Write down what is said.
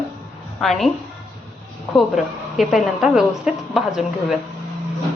आणि खोबरं हे पहिल्यांदा व्यवस्थित भाजून घेऊयात.